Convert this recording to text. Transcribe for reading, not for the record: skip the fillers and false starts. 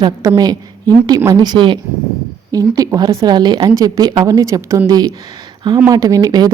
రక్తమే, ఇంటి మనిషే, ఇంటి వారసురాలే అని చెప్పి అవని చెప్తుంది. ఆ మాట విని వేద.